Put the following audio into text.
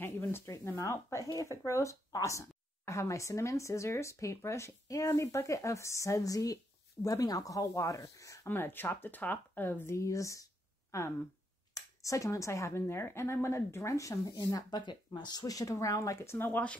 Can't even straighten them out, but hey, if it grows, awesome. I have my cinnamon scissors, paintbrush, and a bucket of sudsy rubbing alcohol water. I'm going to chop the top of these succulents I have in there, and I'm going to drench them in that bucket. I'm going to swish it around like it's in the washing.